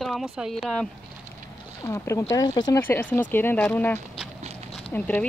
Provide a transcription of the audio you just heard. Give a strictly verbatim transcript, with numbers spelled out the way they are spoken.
Vamos a ir a, a preguntar a las personas si, si nos quieren dar una entrevista.